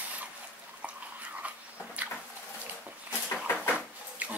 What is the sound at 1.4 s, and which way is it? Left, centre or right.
Dog, centre.